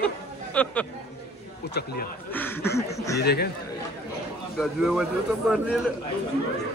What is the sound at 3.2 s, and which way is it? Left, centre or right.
Speech, left.